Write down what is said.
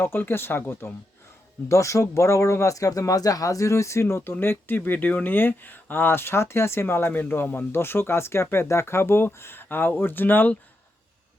সকলকে স্বাগতম। দর্শক, বরাবর আজকে আপনাদের মাঝে হাজির হয়েছি নতুন একটি ভিডিও নিয়ে, আর সাথে আছে আলামিন রহমান। দর্শক, আজকে আপনাদের দেখাবো অরিজিনাল।